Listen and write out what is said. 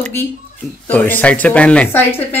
होगी। तो इस साइड से पहन लें। साइड से।